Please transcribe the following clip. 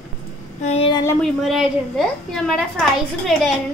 നല്ല മുഴുമുരായിട്ടുണ്ട്. നമ്മുടെ ഫ്രൈസും റെഡി ആയിട്ടുണ്ട്.